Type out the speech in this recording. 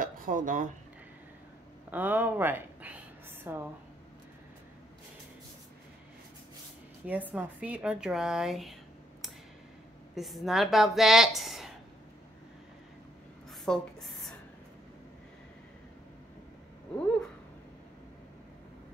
Hold on. All right. So, yes, my feet are dry. This is not about that. Focus. Ooh.